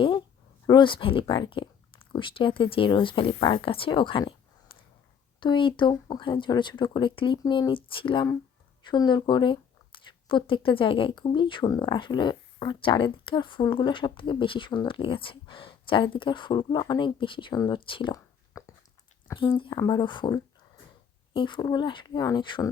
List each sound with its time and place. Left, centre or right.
0.7 s speech: centre